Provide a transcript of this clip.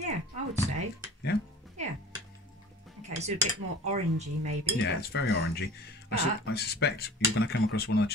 Yeah, I would say. Yeah? Yeah. Okay, so a bit more orangey maybe. Yeah, it's very orangey. I suspect you're going to come across one of the